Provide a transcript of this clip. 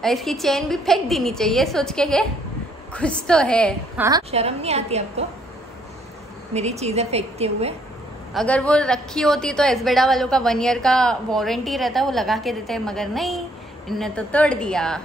इसकी चेन भी फेंक देनी चाहिए सोच के कुछ तो है। हाँ, शर्म नहीं आती आपको मेरी चीज़ें फेंकते हुए? अगर वो रखी होती तो एसबेडा वालों का 1 ईयर का वारंटी रहता, वो लगा के देते हैं, मगर नहीं, इनने तो तोड़ दिया।